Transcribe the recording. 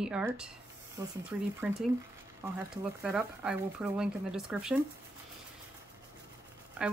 Art, Wilson 3D Printing. I'll have to look that up. I will put a link in the description. I